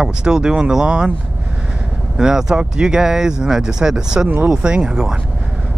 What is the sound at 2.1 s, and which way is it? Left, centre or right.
Speech, centre.